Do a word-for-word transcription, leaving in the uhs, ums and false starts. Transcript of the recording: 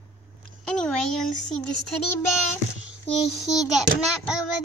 Anyway, you'll see this teddy bear. You see that map over